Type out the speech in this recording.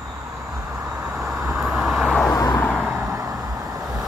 (no speech)